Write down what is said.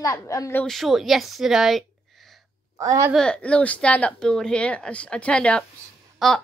That little short yesterday. I have a little stand-up board here. I turned it up.